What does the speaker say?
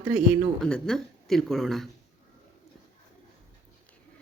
ಏನು ಅನ್ನೋದನ್ನ ತಿಳ್ಕೊಳ್ಳೋಣ.